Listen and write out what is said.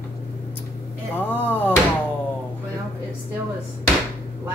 Oh. Well, it still is.